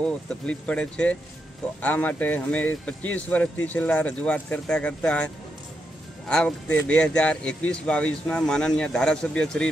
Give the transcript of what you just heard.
બહુ તકલીફ પડે છે. તો આ માટે અમે 25 વર્ષથી છેલ્લા રજૂઆત કરતાં કરતાં આ વખતે 2021-22માં માનનીય ધારાસભ્ય શ્રી.